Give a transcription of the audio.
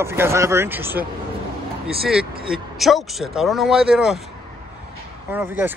If you guys are ever interested, you see it chokes it. I don't know why they don't. I don't know if you guys